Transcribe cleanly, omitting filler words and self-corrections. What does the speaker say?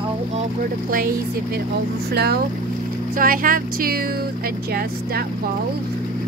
All over the place if it overflow. So I have to adjust that valve.